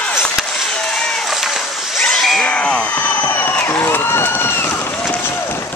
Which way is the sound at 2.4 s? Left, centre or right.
Left.